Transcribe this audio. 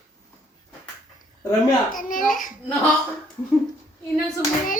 Ramya. No. ಇನ್ನೊಂದು ಸುಮ್ಮನೆ.